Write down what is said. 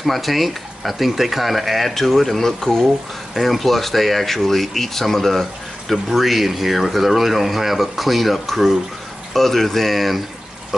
My tank, I think they kind of add to it and look cool, and plus they actually eat some of the debris in here because I really don't have a cleanup crew other than a